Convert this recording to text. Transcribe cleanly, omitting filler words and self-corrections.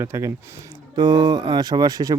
থাকেন। তো সবার শেষে।